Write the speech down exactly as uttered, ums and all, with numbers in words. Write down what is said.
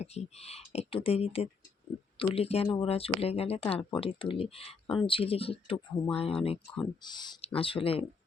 রাখি। একটু দেরিতে তুলি কেন, ওরা চলে গেলে তারপরে তুলি, কারণ ঝিলিক একটু ঘুমায় অনেকক্ষণ আসলে।